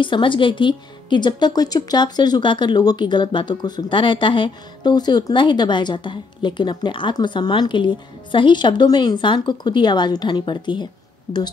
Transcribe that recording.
समझ गई थी कि जब तक कोई चुपचाप सिर झुकाकर लोगों की गलत बातों को सुनता रहता है तो उसे उतना ही दबाया जाता है, लेकिन अपने आत्मसम्मान के लिए सही शब्दों में इंसान को खुद ही आवाज़ उठानी पड़ती है। दोस्तों।